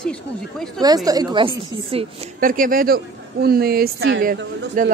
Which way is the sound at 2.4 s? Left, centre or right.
Right.